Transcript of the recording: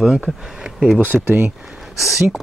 Alavanca, e aí você tem 5